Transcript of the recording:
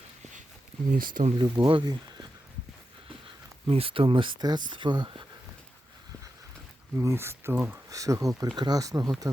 Містом любові, місто мистецтва, місто всього прекрасного та